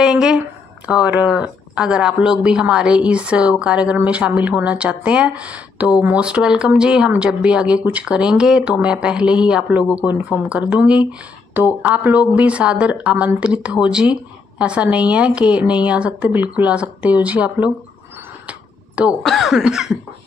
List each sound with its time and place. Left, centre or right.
0.0 s a woman's voice: centre
18.5 s a sound: centre
19.2 s a woman's voice: centre